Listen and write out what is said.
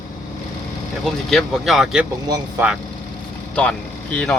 เดี๋ยวผมสิเก็บบักย่อเก็บบักม่วงฝาก ตอนพี่น้อง